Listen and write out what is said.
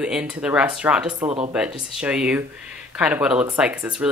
Into the restaurant just a little bit, just to show you kind of what it looks like, because it's really